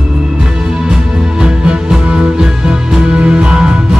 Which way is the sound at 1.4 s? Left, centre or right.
Centre.